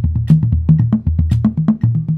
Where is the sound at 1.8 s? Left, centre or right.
Centre.